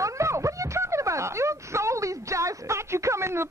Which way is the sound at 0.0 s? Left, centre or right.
Right.